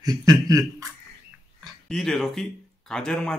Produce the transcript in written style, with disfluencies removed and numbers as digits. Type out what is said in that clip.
কি রে রকি, কাজের।